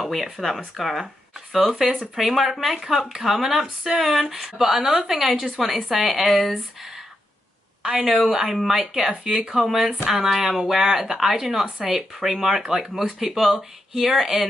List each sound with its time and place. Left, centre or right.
0.0 s speech: centre
7.8 s a woman's voice: centre